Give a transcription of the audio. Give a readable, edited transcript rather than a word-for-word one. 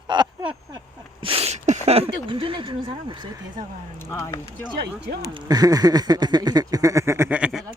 근데 운전해 주는 사람 없어요? 대사관. 아, 있죠. 있죠, 있죠? 있죠. 대사가.